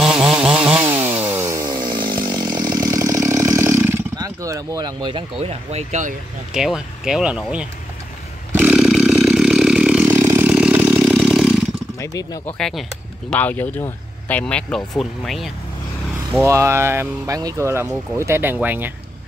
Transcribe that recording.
Bán cưa là mua lần 10 tấn củi nè, quay chơi. Kéo là nổ nha. Máy vip nó có khác nha, bao vô đúng không? Tem mát đồ full máy nha. Mua em bán máy cưa là mua củi test đàng hoàng nha.